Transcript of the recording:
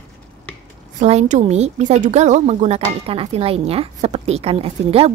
Selain cumi, bisa juga loh menggunakan ikan asin lainnya seperti ikan asin gabus.